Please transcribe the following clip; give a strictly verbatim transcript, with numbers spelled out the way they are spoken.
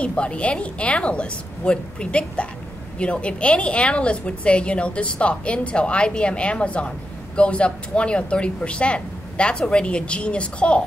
Anybody, any analyst would predict that. You know, if any analyst would say, you know, this stock, Intel, I B M, Amazon, goes up twenty or thirty percent, that's already a genius call.